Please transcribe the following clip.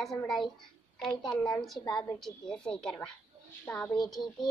સંભળાવીશ. કવિતાનું નામ છે બા બેઠી હતી રસોઈ કરવા. બા બેઠી હતી.